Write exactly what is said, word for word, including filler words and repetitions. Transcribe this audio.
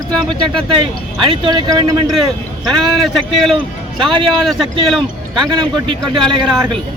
அரசியலமைப்பு சட்டத்தை அழித்தொழிக்க வேண்டும் என்று சனாதன சக்திகளும் சாதிவாத சக்திகளும் கங்கணம் கொட்டி கொண்டு அலைகிறார்கள்.